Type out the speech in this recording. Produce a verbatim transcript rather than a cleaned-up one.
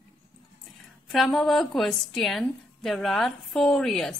From our question, there are four years.